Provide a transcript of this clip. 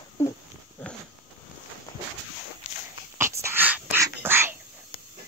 It's the Hot Time Club.